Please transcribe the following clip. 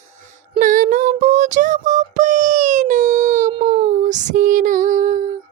నన్ను భుజము పైన మోసిన.